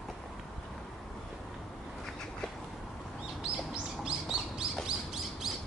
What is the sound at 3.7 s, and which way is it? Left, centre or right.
Bird, centre.